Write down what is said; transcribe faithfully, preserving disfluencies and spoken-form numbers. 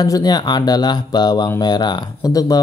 Selanjutnya adalah bawang merah. Untuk bawang